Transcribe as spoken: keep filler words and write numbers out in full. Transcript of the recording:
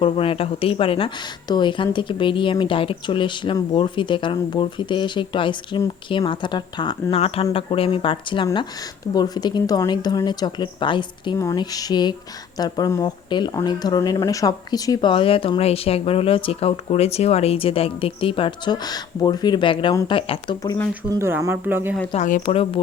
করবো না, এটা হতেই পারে না। তো এখান থেকে বেরিয়ে আমি ডাইরেক্ট চলে এসেছিলাম বরফিতে, কারণ বরফিতে এসে একটু আইসক্রিম খেয়ে মাথাটা না ঠান্ডা করে আমি পারছিলাম না। তো বরফিতে কিন্তু অনেক ধরনের chocolate ice cream, অনেক শেক, তারপর মকটেল, অনেক ধরনের মানে সব কিছুই পাওয়া যায়। তোমরা এসে একবার হলেও চেক আউট করেছেও। আর এই যে দেখ দেখতেই পারছো বরফির ব্যাকগ্রাউন্ডটা এত পরিমাণ সুন্দর। আমার ব্লগে হয়তো আগে পরেও।